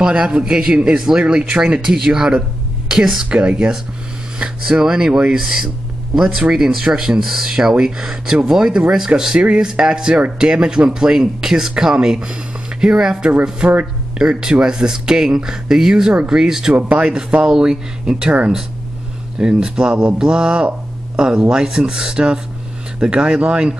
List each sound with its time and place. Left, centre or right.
0.0 s speech: centre